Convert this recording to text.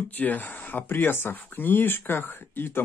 О прессах в книжках и тому.